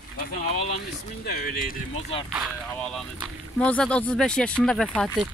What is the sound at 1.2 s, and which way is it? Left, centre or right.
Speech, left.